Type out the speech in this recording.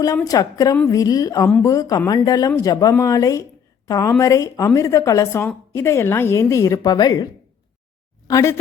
சக்கரம், வில், அம்பு, கமண்டலம், ஜபமாலை, தாமரை, அமிர்த கலசம் இதையெல்லாம் ஏந்தி இருப்பவள். அடுத்த.